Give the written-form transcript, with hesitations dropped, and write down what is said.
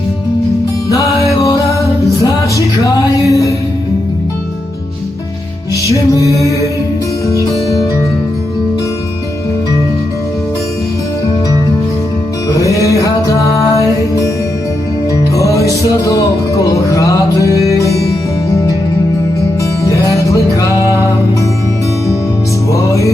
Най вона зачекає ще мить. Пригадай той садок коло хати, де плекав свої.